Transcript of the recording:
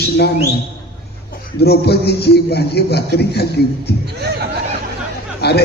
कृष्णानं द्रौपदीची भाजी भाकरी खाल्ली होती. अरे.